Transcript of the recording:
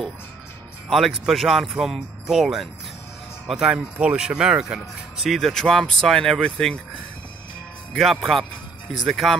Alex Bazan from Poland, but I'm Polish-American. See the Trump sign, everything. Grubhub is the